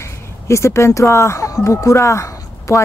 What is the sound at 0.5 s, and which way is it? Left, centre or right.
A woman's voice, left.